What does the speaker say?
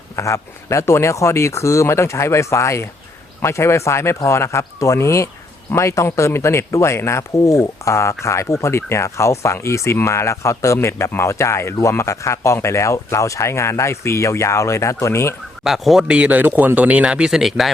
นะครับ แล้วตัวเนี้ยข้อดีคือไม่ต้องใช้ Wi-Fi ไม่ใช้ Wi-Fi ไม่พอนะครับ ตัวนี้ไม่ต้องเติมอินเทอร์เน็ตด้วยนะ ผู้ขายผู้ผลิตเนี่ยเขาฝัง eSIM มาแล้วเขาเติมเน็ตแบบเหมาจ่าย รวมมากับค่ากล้องไปแล้ว เราใช้งานได้ฟรียาวๆเลยนะตัวนี้บาโคตรดีเลยทุกคนตัวนี้นะพี่เซนเอกได้